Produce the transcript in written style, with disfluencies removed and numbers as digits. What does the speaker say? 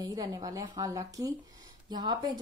नहीं रहने वाले हैं। हालांकि यहाँ पे।